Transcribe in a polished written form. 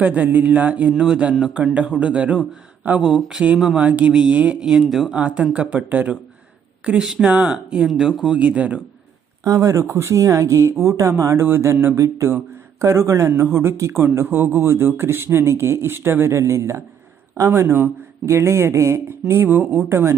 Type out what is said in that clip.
ಸಮೀಪದಲ್ಲಿಲ್ಲ ಎನ್ನುವುದನ್ನು ಕಂಡ ಹುಡುಗರು ಅವು ಕ್ಷೇಮವಾಗಿವೆಯೇ ಎಂದು ಆತಂಕಪಟ್ಟರು. ಕೃಷ್ಣ ಎಂದು ಕೂಗಿದರು. ಅವರು ಖುಷಿಯಾಗಿ ಊಟ ಮಾಡುವುದನ್ನು ಬಿಟ್ಟು ಕರುಗಳನ್ನು ಹುಡುಕಿಕೊಂಡು ಹೋಗುವುದು ಕೃಷ್ಣನಿಗೆ ಇಷ್ಟವಿರಲಿಲ್ಲ. ಅವನು, ಗೆಳೆಯರೇ, ನೀವು ಊಟವನ್ನು.